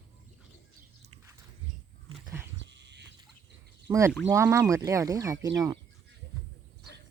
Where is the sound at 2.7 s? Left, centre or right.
Right.